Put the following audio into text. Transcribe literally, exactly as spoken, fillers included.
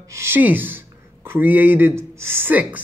Shis, created six.